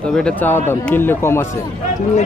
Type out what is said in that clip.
তবে এটা চাওয়া দাম, কিনলে কম আছে। কিনলে।